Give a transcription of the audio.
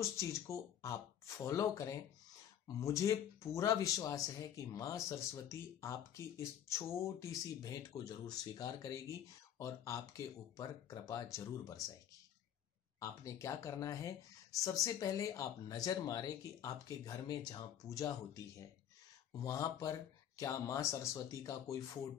उस चीज को आप फॉलो करें। मुझे पूरा विश्वास है कि माँ सरस्वती आपकी इस छोटी सी भेंट को जरूर स्वीकार करेगी और आपके ऊपर कृपा जरूर बरसाएगी। आपने क्या करना है, सबसे पहले आप नजर मारें कि आपके घर में जहां पूजा होती है वहां पर क्या माँ सरस्वती का कोई फोटो।